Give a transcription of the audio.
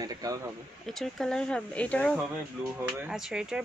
এটা কালার হবে। এটার কালার হবে, এটারও হবে, ব্লু হবে। আচ্ছা, এটার।